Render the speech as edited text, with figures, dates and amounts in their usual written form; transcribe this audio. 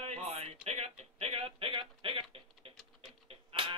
Hi. Hey guys. Hey guys. Hey guys. Hey guys.